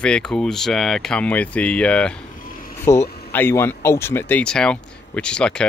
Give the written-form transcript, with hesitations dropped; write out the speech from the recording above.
Vehicles come with the full A1 Ultimate detail, which is like